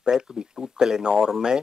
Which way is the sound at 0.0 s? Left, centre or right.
Centre.